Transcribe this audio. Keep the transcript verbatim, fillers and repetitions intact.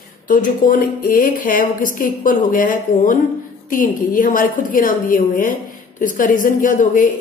तो जो कोण एक है वो किसके इक्वल हो गया है, कोण तीन के। ये हमारे खुद के नाम दिए हुए हैं, तो इसका रीजन क्या दोगे?